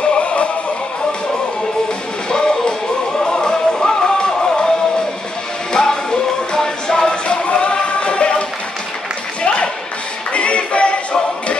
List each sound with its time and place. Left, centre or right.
0.0 s music: left
2.2 s music: left
7.4 s choir: left
9.4 s music: left